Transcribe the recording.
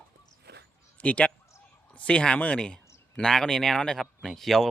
อีกจัก 4-5 มื้อนี่หนาก็นี่แน่นอนเลยครับนี่เขียว